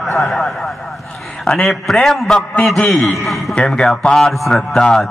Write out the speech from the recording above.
અને પ્રેમ ભક્તિથી, કેમ કે અપાર શ્રદ્ધા.